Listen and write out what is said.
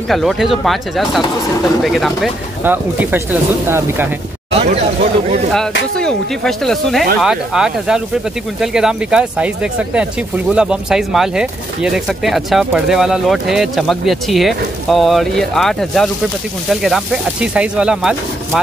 का लॉट है जो 5,770 रुपये के दाम पे ऊटी फर्स्ट लहसुन बिका है। दोस्तों ये ऊटी फर्स्ट लहसुन है, 8,000 रुपये प्रति क्विंटल के दाम बिका है। साइज देख सकते हैं, अच्छी फुलगोला बम साइज माल है। ये देख सकते हैं, अच्छा पर्दे वाला लॉट है, चमक भी अच्छी है और ये 8,000 रुपये प्रति क्विंटल के दाम पे अच्छी साइज वाला माल।